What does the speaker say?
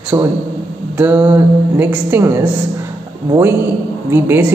So the next thing is why we basically